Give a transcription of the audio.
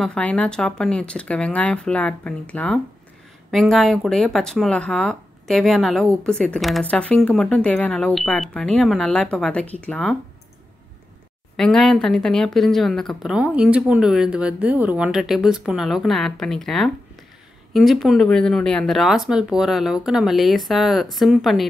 நம்ம ஃபைனாக சாப் பண்ணி வச்சுருக்க வெங்காயம் ஃபுல்லாக ஆட் பண்ணிக்கலாம். வெங்காயம் கூடயே பச்சை மிளகா, தேவையான அளவு உப்பு சேர்த்துக்கலாம். இந்த ஸ்டஃபிங்க்கு மட்டும் தேவையான அளவு உப்பு ஆட் பண்ணி நம்ம நல்லா இப்போ வதக்கிக்கலாம். வெங்காயம் தனித்தனியாக பிரிஞ்சு வந்ததுக்கப்புறம் இஞ்சி பூண்டு விழுது வந்து ஒரு 1.5 டேபிள் ஸ்பூன் அளவுக்கு நான் ஆட் பண்ணிக்கிறேன். இஞ்சி பூண்டு விழுதுனுடைய அந்த ராஸ்மெல் போகிற அளவுக்கு நம்ம லேசாக சிம் பண்ணி.